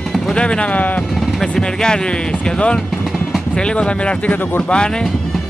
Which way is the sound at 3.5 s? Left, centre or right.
Centre.